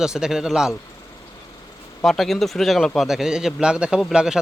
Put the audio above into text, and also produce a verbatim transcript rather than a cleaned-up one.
আছে। দেখেন এটা লাল পাটা কিন্তু ফিরোজা কালার পা। দেখেন এই যে ব্ল্যাক দেখাবো, ব্ল্যাকের সাথে।